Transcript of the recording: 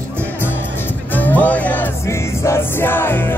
Moja zvizda sjajna.